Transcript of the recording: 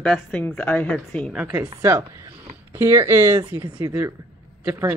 Best things I had seen. Okay, so here is, you can see the different.